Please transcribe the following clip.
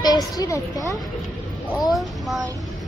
Pastry देखते हैं। और माय।